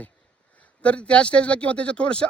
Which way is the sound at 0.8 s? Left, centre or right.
Left.